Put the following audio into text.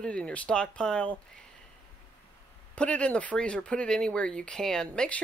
Put it in your stockpile. Put it in the freezer. Put it anywhere you can. Make sure